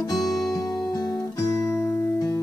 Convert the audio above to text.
(no speech)